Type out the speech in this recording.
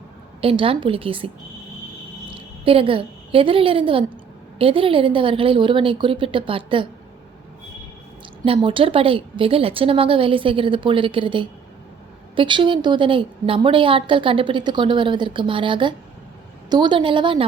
என்றான் புலிகேசி. பிறகு எதிரிலிருந்தவர்களில் ஒருவனை குறிப்பிட்டு பார்த்து, நம் ஒற்றர் படை வெகு லட்சணமாக வேலை செய்கிறது போலிருக்கிறதே. பிக்ஷுவின் தூதனை நம்முடைய ஆட்கள் கண்டுபிடித்து கொண்டு வருவதற்கு மாறாக தூதனல்லவா